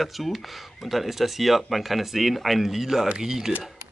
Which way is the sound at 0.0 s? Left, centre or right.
Centre.